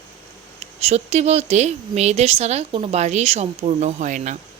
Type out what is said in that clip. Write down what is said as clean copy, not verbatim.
সত্যি বলতে মেয়েদের ছাড়া কোনো বাড়ি সম্পূর্ণ হয় না।